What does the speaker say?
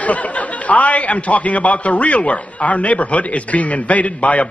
I am talking about the real world. Our neighborhood is being invaded by a